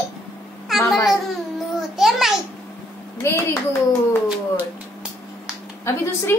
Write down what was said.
मामा. होते माई. Very good. अभी दूसरी.